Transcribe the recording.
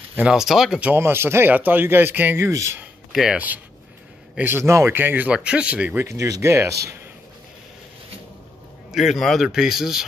And I was talking to him. I said, hey, I thought you guys can't use gas. He says, no, we can't use electricity. We can use gas. Here's my other pieces.